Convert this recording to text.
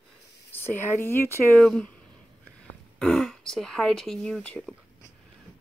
Say hi to YouTube. Say hi to YouTube.